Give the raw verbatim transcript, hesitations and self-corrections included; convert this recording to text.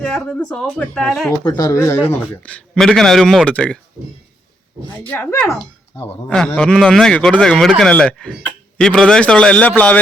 ചേർന്ന് സോപ്പ് ഇട്ടാലേ. സോപ്പിട്ടാൽ ഒരു കാര്യം നടക്കുക. മിടുക്കനാ, ഒരു ഉമ്മ കൊടുത്തേക്ക്. അയ്യോ, അത് വേണോ? ആ പറഞ്ഞു. ആ, ഒരെണ്ണം തന്നേക്ക്, കൊടുത്തേക്ക്. മിടുക്കനല്ലേ? ഈ പ്രദേശത്തുള്ള എല്ലാ പ്ലാവേ.